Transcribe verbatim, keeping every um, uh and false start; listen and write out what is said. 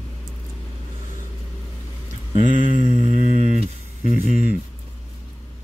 Mmm.